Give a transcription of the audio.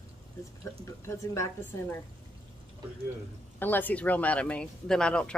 This puts him back to center. Pretty good. Unless he's real mad at me, then I don't try.